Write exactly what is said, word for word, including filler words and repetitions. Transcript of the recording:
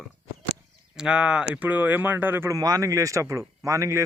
ఇప్పుడు ఏమంటారు, ఇప్పుడు మార్నింగ్ లేచేటప్పుడు మార్నింగ్.